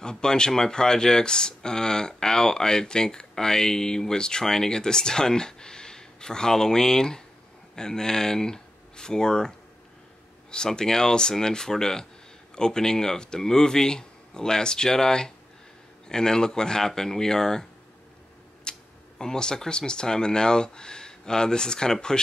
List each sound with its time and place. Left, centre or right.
0.0 s speech: centre
10.5 s speech: centre